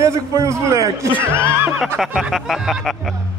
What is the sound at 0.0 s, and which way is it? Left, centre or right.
Speech, right.